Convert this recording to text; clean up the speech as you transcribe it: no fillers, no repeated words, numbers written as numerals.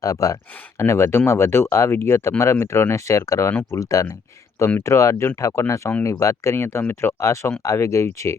આભાર અને વધુમાં વધુ આ વિડીયો તમારા મિત્રોને શેર કરવાનું ભૂલતા નહીં. તો મિત્રો, અર્જુન ઠાકોરના સોંગની વાત કરીએ તો મિત્રો, આ સોંગ આવી ગયું છે.